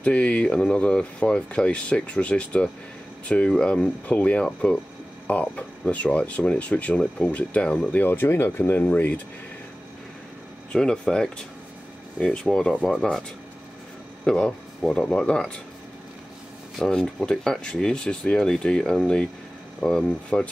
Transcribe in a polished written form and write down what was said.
And another 5K6 resistor to pull the output up. That's right, so when it switches on it pulls it down, that the Arduino can then read. So in effect it's wired up like that. There we are, wired up like that. And what it actually is, is the LED and the